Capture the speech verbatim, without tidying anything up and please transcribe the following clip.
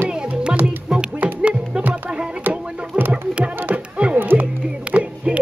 My niece, my witness, the brother had it going on with something kinda uh, wicked, wicked.